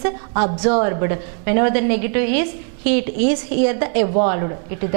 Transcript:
Absorbed. Whenever the negative is, heat is here the evolved. It is.